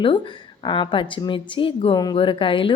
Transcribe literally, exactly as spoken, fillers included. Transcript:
పచ్చిమిర్చి, గోంగూరకాయలు.